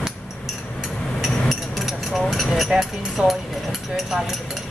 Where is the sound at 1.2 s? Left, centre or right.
Centre.